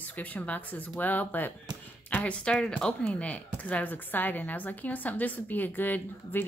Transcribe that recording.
Description box as well, but I had started opening it because I was excited and I was like, you know something, this would be a good video.